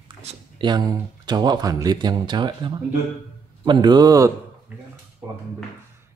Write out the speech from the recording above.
Yang cowok Van Lith, yang cewek apa? Mendut. Mendut. Ini kan pulang mendut.